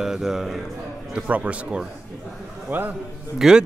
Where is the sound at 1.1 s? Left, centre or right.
Right.